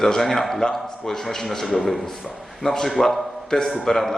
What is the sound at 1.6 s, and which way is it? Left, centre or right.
A man's voice, centre.